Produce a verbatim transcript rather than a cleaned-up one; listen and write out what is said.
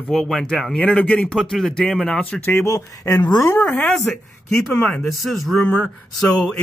What went down. He ended up getting put through the damn announcer table, and rumor has it, keep in mind, this is rumor, so